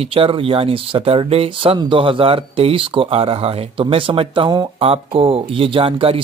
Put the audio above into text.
यानी सैटरडे सन 2023 को आ रहा है। तो मैं समझता हूँ आपको ये जानकारी।